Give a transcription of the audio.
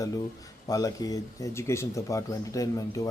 వాళ్ళకి ఎడ్యుకేషన్తో పాటు ఎంటర్టైన్మెంట్.